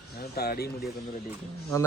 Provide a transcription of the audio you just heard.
ഞാൻ താടി മുടിയൊക്കെ ഒന്ന് റെഡി.